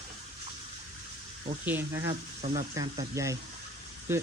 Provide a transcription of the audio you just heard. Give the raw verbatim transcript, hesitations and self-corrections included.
โอเคนะครับสำหรับการตัดใย คือ